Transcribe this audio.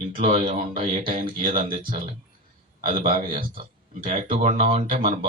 ఇంట్లో ఏముండా ఏ టైంకి ఏది అందించాలి అది బాగా చేస్తారు. అంటే యాక్టివ్గా ఉన్నామంటే మన.